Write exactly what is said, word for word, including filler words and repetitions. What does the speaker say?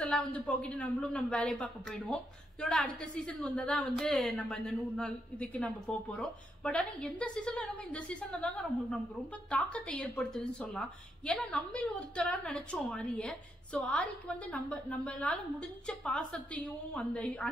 எல்லாம் வந்து போக்கிட்டு நம்மளும் நம்ம வேலையை பார்க்க போயிடுவோம். இதோட அடுத்த சீசன் வந்தாதான் வந்து நம்ம இந்த நூறு நாள் இதுக்கு நம்ம போக போறோம். பட் ஆனா எந்த சீசன்ல நம்ம இந்த சீசன்ல தாங்க நமக்கு நமக்கு ரொம்ப தாக்கத்தை ஏற்படுத்துதுன்னு சொல்லலாம். ஏன்னா நம்மில் ஒருத்தரா நினைச்சோம் ஆரிய. சோ ஆரிக்கு வந்து நம்ம நம்மளால முடிஞ்ச பாசத்தையும் அந்த.